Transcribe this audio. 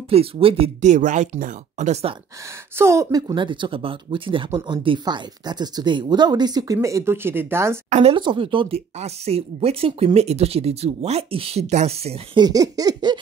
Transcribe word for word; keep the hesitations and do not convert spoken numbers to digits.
Place where they dey right now. Understand? So make we now dey talk about wetin dey happen on day five. That is today. We don already see Queen May Edochie dey dance, and a lot of people don dey ask say wetin Queen May Edochie dey do. Why is she dancing?